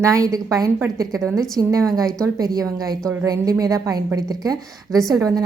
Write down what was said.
நான் இதுக்கு பயன்படுத்தியிருக்கிறது வந்து சின்ன வெங்காயத்தோல், பெரிய வெங்காயத்தோல் ரெண்டுமே தான் பயன்படுத்தியிருக்கேன். ரிசல்ட் வந்து.